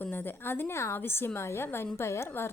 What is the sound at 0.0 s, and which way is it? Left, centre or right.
A woman's voice, left.